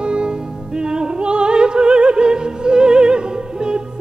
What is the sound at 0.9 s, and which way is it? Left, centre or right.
Opera, right.